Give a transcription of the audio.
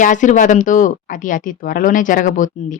ఆశీర్వాదంతో అది అతి త్వరలోనే జరగబోతుంది.